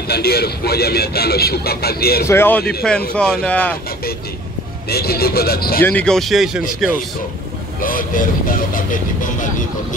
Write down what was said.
Ndio 1500 shuka pazia. So it all depends on your negotiation skills. Lote 5,000 kapeti, bomba zipo.